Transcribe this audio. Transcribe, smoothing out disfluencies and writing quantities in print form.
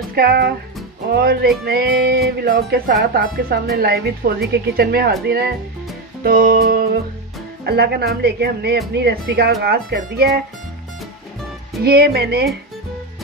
का और एक नए व्लॉग के साथ आपके सामने लाइव विद फौजी के किचन में हाजिर हैं। तो अल्लाह का नाम लेके हमने अपनी रेसिपी का आगाज़ कर दिया है। ये मैंने